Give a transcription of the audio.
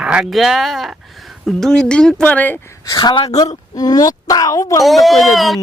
আগা 2 দিন পরে শালাগর মোতাও বন্ধ করে দিন।